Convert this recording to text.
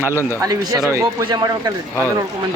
ಅಲ್ಲೊಂದು ಅಲ್ಲಿ ವಿಶೇಷ ಸರೋಯಿ. ಗೋ ಪೂಜೆ ಮಾಡ್ಬೇಕಲ್ರಿ, ಅದು ನೋಡ್ಕೊಂಡ್ ಬಂದ್ವಿ.